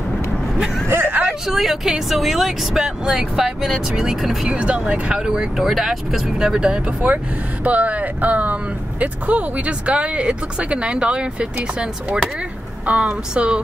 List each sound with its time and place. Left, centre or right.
0.8 s vehicle: right
1.5 s speech: centre
4.6 s speech: centre